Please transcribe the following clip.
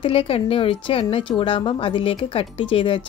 ഇതിലേക്ക് എണ്ണ ഒഴിച്ച് എണ്ണ ചൂടാകുമ്പം അതിലേക്ക് കട്ട് ചെയ്ത് വെച്ച